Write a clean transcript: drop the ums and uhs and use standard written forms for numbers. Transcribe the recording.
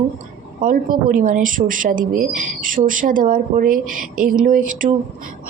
অল্প পরিমাণে সরষে দিবে। সরষে দেওয়ার পরে এগুলো একটু।